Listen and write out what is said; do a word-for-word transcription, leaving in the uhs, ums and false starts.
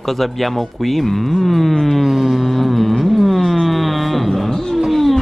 Cosa abbiamo qui? Mm.